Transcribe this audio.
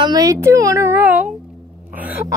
I made two in a row.